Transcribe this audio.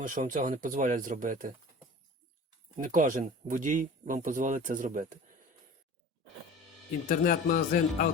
Що вам цього не дозволять зробити. Не кожен водій вам дозволить це зробити. Інтернет-магазин.